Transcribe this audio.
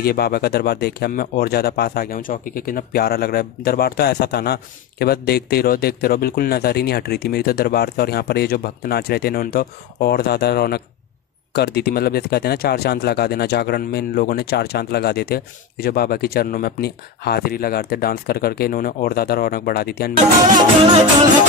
ये बाबा का दरबार देखे, अब मैं और ज़्यादा पास आ गया हूँ चौकी के, कितना प्यारा लग रहा है दरबार। तो ऐसा था ना कि बस देखते ही रहो देखते रहो, बिल्कुल नज़र ही नहीं हट रही थी मेरी तो दरबार से। और यहाँ पर ये जो भक्त नाच रहे थे इन्होंने तो और ज़्यादा रौनक कर दी थी, मतलब जैसे कहते हैं ना चार चांद लगा देना, जागरण में इन लोगों ने चार चांद लगा दिए थे। जो बाबा के चरणों में अपनी हाजिरी लगाते डांस कर करके इन्होंने और ज़्यादा रौनक बढ़ा दी थी।